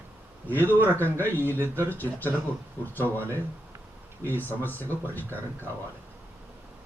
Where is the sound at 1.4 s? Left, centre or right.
Left.